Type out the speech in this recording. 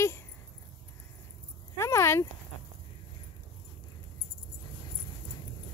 Come on.